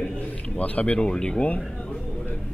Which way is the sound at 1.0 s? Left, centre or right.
Left.